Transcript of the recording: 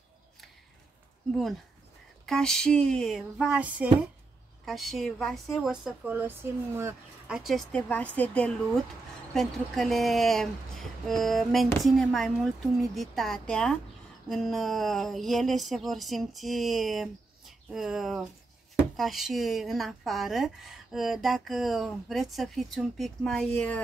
Bun. Ca și vase o să folosim aceste vase de lut, pentru că le menține mai mult umiditatea. În ele se vor simți ca și în afară. Dacă vreți să fiți un pic mai